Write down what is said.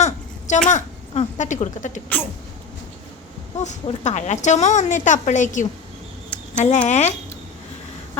ചുമ. ആ, തട്ടിക്കൊടുക്ക, തട്ടിക്കൊടുക്ക. ഓ, ഒരു കള്ളച്ചുമ വന്നിട്ട് അപ്പോഴേക്കും അല്ലേ?